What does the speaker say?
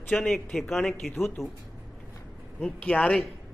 બચ્ચને એક ઠેકાણે કીધું હતું, હું ક્યારેય